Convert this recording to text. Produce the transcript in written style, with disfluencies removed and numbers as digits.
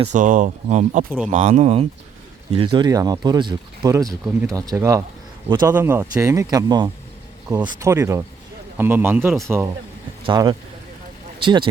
그래서 앞으로 많은 일들이 아마 벌어질 겁니다. 제가 어쩌든가 재밌게 한번 그 스토리를 한번 만들어서 잘 진짜.